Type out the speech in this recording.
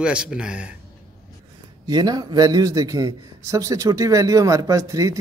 S बनाया है। ये ना वैल्यूज़ देखें, सबसे छोटी वैल्यू हमारे पास 3 थी।